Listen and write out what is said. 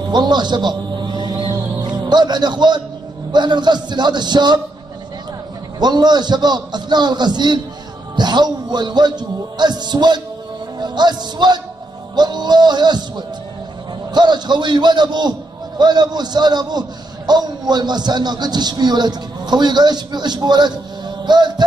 والله شباب، طبعا يا اخوان وإحنا نغسل هذا الشاب، والله يا شباب أثناء الغسيل تحول وجهه أسود أسود، والله أسود. خرج خوي، وين أبوه؟ وين أبوه؟ سال أبوه. أول ما سالناه قلت إيش في ولدك؟ خوي قال إيش ولدك؟ قال.